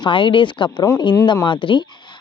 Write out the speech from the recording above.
5 டேஸ்க்கு அப்புறம் இந்த மாதிரி.